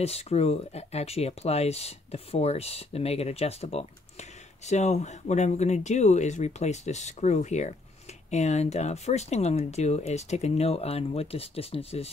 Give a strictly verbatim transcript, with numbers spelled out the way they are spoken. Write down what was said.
This screw actually applies the force to make it adjustable. So what I'm gonna do is replace this screw here. And uh, first thing I'm gonna do is take a note on what this distance is.